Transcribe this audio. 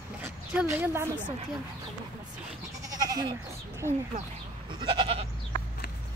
يلا يلا عمل صوت، يلا يلا.